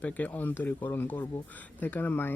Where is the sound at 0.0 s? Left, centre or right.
Left.